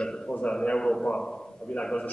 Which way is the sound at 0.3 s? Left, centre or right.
Left.